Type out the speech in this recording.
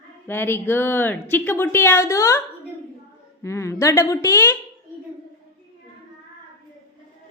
Very good. ಚಿಕ್ಕ ಬುಟ್ಟಿ ಯಾವುದು? ದೊಡ್ಡ ಬುಟ್ಟಿ?